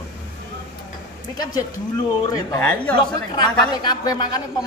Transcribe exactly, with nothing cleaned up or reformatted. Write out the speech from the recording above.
Iki kan jek dulure to. Lah iya, Blok kuwi sering. kerabate kabeh, makane.